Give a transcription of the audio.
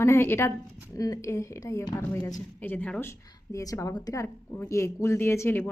মানে এটা এটা ইয়ে খারাপ হয়ে গেছে। এই যে ঢ্যাঁড়স দিয়েছে বাবার ঘর থেকে, আর ইয়ে কুল দিয়েছে, লেবু।